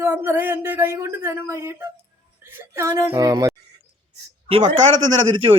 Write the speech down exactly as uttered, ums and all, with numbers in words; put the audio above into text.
അന്നേരം എന്റെ കൈ കൊണ്ട് തന്നെ വൈകിട്ട് ഞാനാണ്. ഈ വക്കാലത്ത് എന്തിനാ തിരിച്ചു?